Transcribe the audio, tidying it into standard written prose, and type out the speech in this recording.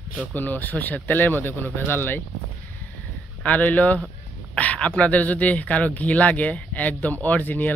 তো কোনো সরিষার তেলের মধ্যে কোনো ভেজাল নাই। আর হইলো আপনাদের যদি কারো ঘি লাগে একদম অরিজিনাল।